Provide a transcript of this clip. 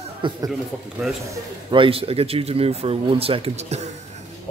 We're doing a fucking commercial. Right, I get you to move for 1 second.